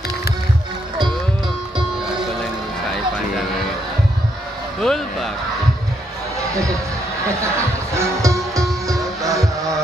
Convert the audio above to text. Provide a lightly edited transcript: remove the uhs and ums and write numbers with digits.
Aduh, ya boleh ngerusaki pandangan. Full bakul.